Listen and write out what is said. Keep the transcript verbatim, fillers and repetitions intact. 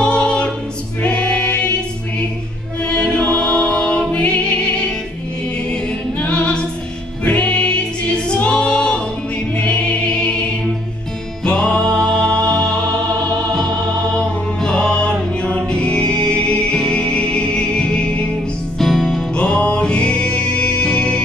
His praise we let all within us praise his holy name. Fall on your knees, all ye.